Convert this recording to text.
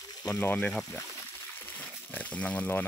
ร้อนๆเลยครับเนี่ย แดดกำลังร้อนๆ